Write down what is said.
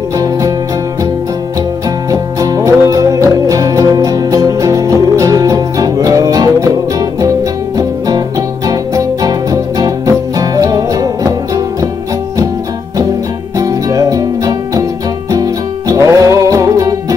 Oh.